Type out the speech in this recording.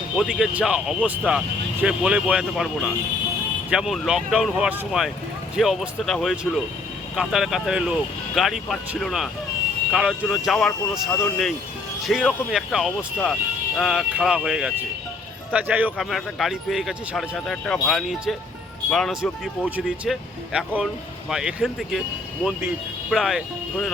ওদিকে যা অবস্থা সে বলে বোঝাতে পারবো না। যেমন লকডাউন হওয়ার সময় যে অবস্থাটা হয়েছিল, কাতারে কাতারে লোক, গাড়ি পাচ্ছিল না, কারোর জন্য যাওয়ার কোনো সাধন নেই, সেই রকমই একটা অবস্থা খারাপ হয়ে গেছে। তা যাই হোক, আমি একটা গাড়ি পেয়ে গেছি, 7,500 টাকা ভাড়া নিয়েছে, বারাণসী অবধি পৌঁছে দিয়েছে। এখন বা এখান থেকে মন্দির প্রায় ধরে।